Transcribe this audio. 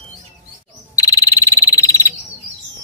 (no speech)